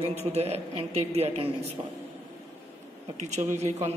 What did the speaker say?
In through the app and take the attendance part. The teacher will click on.